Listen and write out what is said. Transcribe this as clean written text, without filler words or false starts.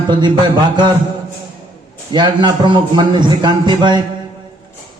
પ્રદીપભાઈ ભાકર, યાર્ડના પ્રમુખ માનનીય શ્રી કાંતિભાઈ.